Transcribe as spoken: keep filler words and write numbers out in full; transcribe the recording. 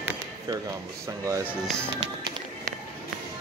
Ferragamo sunglasses.